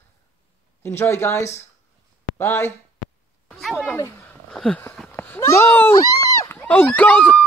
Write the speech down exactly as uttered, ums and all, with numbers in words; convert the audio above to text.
Enjoy, guys. Bye. No! Oh God!